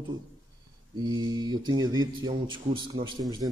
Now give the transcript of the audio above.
Tudo. E eu tinha dito, e é um discurso que nós temos dentro.